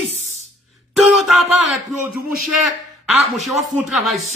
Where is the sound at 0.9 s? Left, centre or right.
Centre.